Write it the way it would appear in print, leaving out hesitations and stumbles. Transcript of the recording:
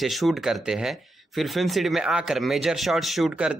Shoot करते हैं। फिर फिल्म सिटी में आकर major shot shoot करते।